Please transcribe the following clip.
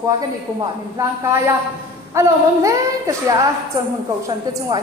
Ka nih kumah min hlangkai a, a lawmawm hle ka hria a, Chawlhmun Kohhran te chungah.